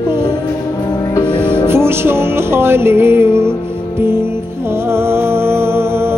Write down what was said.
苦沖開了變淡。